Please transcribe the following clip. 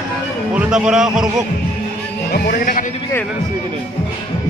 কলিতাপাৰা সৰভোগ। মোৰ এইখিনি কাটি দিবি দেই, এনে দিছোঁ এইখিনি।